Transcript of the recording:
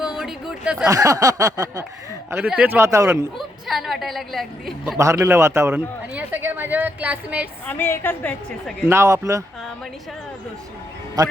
OD good तसं. अगदी तेच वातावरण. खूप छान वाटायला लागलं अगदी. भारलेलं वातावरण. आणि या सगळ्या माझ्या क्लासमेट्स. आम्ही एकाच बॅचचे सगळे. नाव आपलं? मनीषा जोशी.